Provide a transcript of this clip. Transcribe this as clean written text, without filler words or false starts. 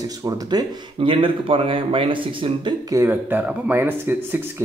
6 கொடுத்துட்டு இங்கே என்ன இருக்குது பாருங்கள், -6 into K vector. அப்போ -6 கே.